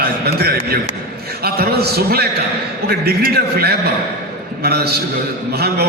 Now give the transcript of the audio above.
మంత్రి గారి వియ్యంకుడు. ఆ తర్వాత శుభలేఖ ఒక dignity of labour మన మహానుభావుడు.